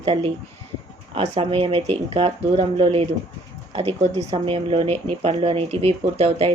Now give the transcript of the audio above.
తల్లి. ఆ సమయం అయితే ఇంకా దూరంలో లేదు. అది కొద్ది సమయంలోనే నీ పనులు అనేటివి పూర్తవుతాయి.